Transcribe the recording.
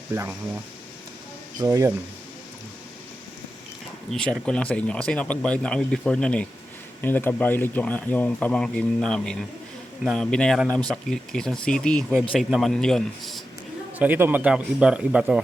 Lang, no? So yun. I-share ko lang sa inyo kasi napagbayad na kami before nun eh. Yung nagka-violate yung pamangkin namin na binayaran namin sa Quezon City website naman yon. So ito magka-iba iba to.